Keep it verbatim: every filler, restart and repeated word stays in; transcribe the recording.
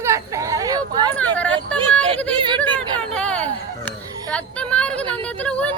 ஐயோ, போனாங்க. ரத்தமா இருக்குது சுடுகாட்டாண்ட. ரத்தமா இருக்குது அந்த இடத்துல. உழுந்து.